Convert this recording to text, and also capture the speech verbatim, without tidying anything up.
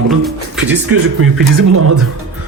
Burada priz gözükmüyor. Prizi bulamadım.